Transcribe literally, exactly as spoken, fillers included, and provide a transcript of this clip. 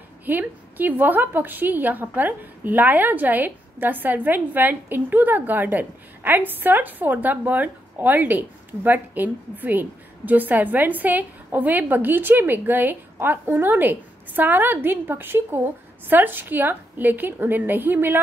him, कि वह पक्षी यहाँ पर लाया जाए। The servant went into the garden and search for the bird all day but in vain. जो सर्वेंट्स हैं वे बगीचे में गए और उन्होंने सारा दिन पक्षी को सर्च किया, लेकिन उन्हें नहीं मिला।